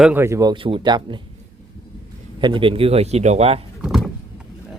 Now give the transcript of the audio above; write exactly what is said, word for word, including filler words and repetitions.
บิ่งข่อยสิบอกสูตรจับนี่ เพิ่นสิเป็นคือข่อยคิดดอกว่า